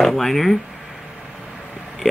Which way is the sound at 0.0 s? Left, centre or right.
Centre.